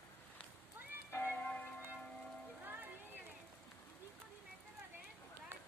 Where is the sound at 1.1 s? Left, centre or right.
Left.